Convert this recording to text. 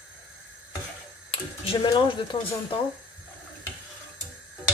Je mélange de temps en temps.